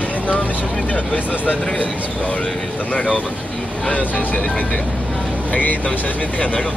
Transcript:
No, me so smentegà questo, sta altro che scuola, una roba. Sì, sì, smentegà. E che me so smentegà na roba.